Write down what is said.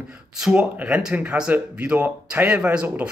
zur Rentenkasse wieder teilweise oder